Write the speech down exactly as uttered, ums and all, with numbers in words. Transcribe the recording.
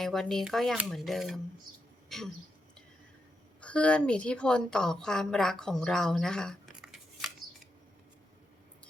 วันนี้ก็ยังเหมือนเดิม เพื่อนมีอิทธิพลต่อความรักของเรานะคะ